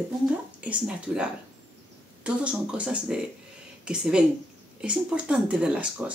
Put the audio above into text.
Ponga es natural. Todo son cosas que se ven. Es importante ver las cosas.